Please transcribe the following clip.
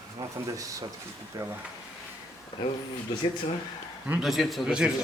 Вона там десь сотки купила. До Зірцева? До Зірцева.